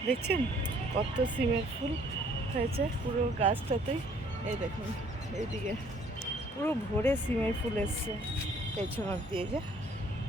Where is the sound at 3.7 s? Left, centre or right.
Right.